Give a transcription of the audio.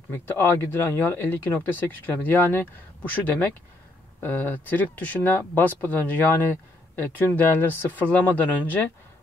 A gidilen yol 52.8 km. Yani bu şu demek. Trip tuşuna basmadan önce, yani tüm değerleri sıfırlamadan önce.